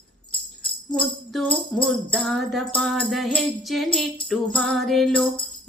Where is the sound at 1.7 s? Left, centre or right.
Centre.